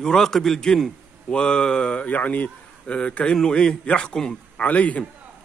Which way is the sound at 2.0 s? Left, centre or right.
Left.